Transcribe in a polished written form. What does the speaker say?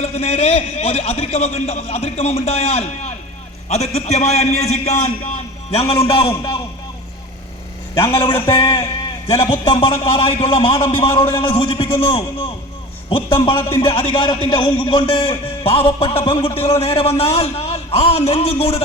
നേരെ ഒരു അതിക്രമം ഉണ്ടായാൽ അത് കൃത്യമായി അന്വേഷിക്കാൻ ഞങ്ങളുണ്ടാകും. ഞങ്ങൾ ഇവിടുത്തെ ചില പുത്തൻ പണക്കാരായിട്ടുള്ള മാടമ്പിമാരോട് ഞങ്ങൾ സൂചിപ്പിക്കുന്നു, പുത്തൻ പണത്തിന്റെ അധികാരത്തിന്റെ ഊങ്കും കൊണ്ട് പാവപ്പെട്ട പെൺകുട്ടികളുടെ നേരെ വന്നാൽ ആ നെഞ്ചും കൂടി.